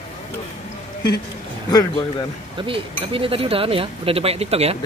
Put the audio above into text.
Dibuang sana. Tapi ini tadi udah anu ya, udah dipakai TikTok ya.